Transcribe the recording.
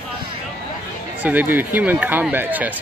So they do human combat chess.